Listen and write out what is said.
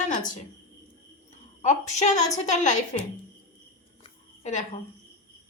আছে, অপশান আছে তার লাইফে। এ দেখো।